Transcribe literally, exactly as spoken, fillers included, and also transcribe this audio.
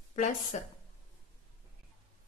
Plus.